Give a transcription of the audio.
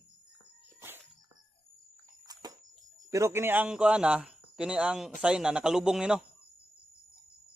Pero kini ang kuana, kini ang sign na nakalubong nino.